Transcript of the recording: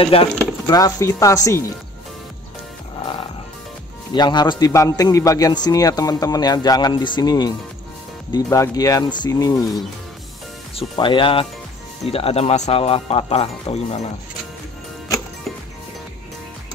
Gravitasi. Yang harus dibanting di bagian sini ya teman-teman ya, jangan di sini, di bagian sini, supaya tidak ada masalah patah atau gimana.